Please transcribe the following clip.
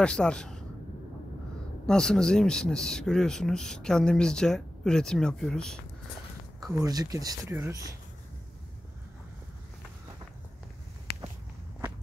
Arkadaşlar, nasılsınız, iyi misiniz? Görüyorsunuz, kendimizce üretim yapıyoruz. Kıvırcık yetiştiriyoruz.